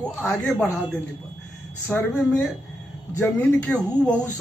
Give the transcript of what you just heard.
को आगे बढ़ा देने पर सर्वे में जमीन के हूबहू।